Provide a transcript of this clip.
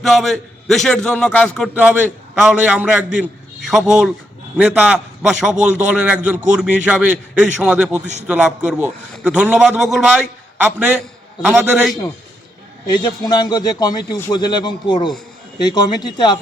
হবে, দেশের জন্য কাজ করতে হবে, তাহলে আমরা একদিন সফল নেতা বা সফল দলের একজন কর্মী হিসাবে এই সমাজে প্রতিষ্ঠিত লাভ করব। তো ধন্যবাদ বকুল ভাই, আপনি আমাদের এই যে পূর্ণাঙ্গ যে কমিটি উপজেলা এবং পৌর, এই কমিটিতে।